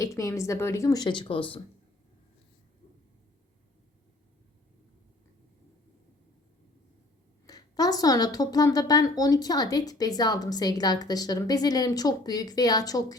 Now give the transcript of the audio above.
Ekmeğimiz de böyle yumuşacık olsun. Daha sonra toplamda ben 12 adet beze aldım sevgili arkadaşlarım. Bezelerim çok büyük veya çok